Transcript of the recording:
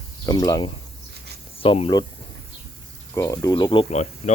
กำลังซ่อมรถ ก็ดูรกๆหน่อยเนาะ